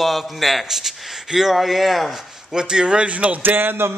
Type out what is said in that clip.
Up next, here I am with the original Dan the